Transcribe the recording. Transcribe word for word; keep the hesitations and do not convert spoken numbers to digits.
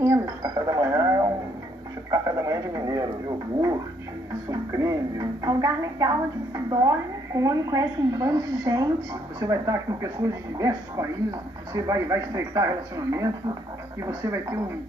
O café da manhã é um tipo café da manhã de mineiro, iogurte, sucrilho. É um lugar legal onde você dorme, come, conhece um bando de gente. Você vai estar com pessoas de diversos países, você vai, vai estreitar relacionamento e você vai ter um,